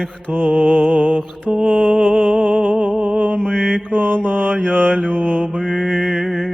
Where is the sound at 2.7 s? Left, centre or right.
Right.